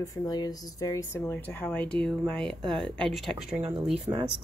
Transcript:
Familiar, this is very similar to how I do my edge texturing on the leaf masks.